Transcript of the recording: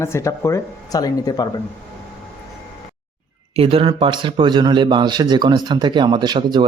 Set up করে চালিয়ে নিতে পারবেন। এই ধরনের পার্টসের প্রয়োজন হলে বাংলাদেশের যে কোনো স্থান থেকে আমাদের সাথে যোগাযোগ।